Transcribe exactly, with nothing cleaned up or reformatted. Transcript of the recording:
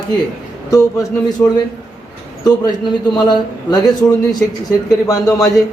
बाकी आहे, तो प्रश्न मी सोडवेन. तो प्रश्न मी तुम्हाला लगेच सोडून देईन. शेत शेतकरी बांधव माझे.